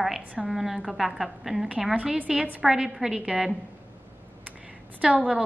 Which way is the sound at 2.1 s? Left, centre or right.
Right.